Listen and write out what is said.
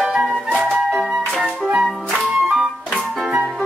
(no speech)